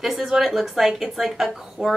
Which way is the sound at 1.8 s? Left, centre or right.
Centre.